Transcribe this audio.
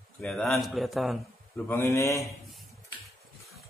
Kelihatan? Kelihatan. Lubang ini.